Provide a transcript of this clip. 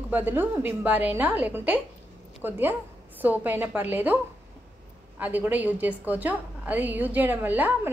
బదులు Vim bar అయినా లేకుంటే కొద్దిగా సోప్ అయినా పర్లేదు, అది కూడా యూజ్ చేసుకోవచ్చు. అది యూజ్ చేయడం వల్ల.